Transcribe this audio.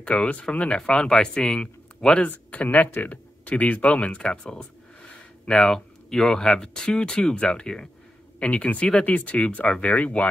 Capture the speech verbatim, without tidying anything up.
Goes from the nephron by seeing what is connected to these Bowman's capsules. Now, you'll have two tubes out here, and you can see that these tubes are very wide.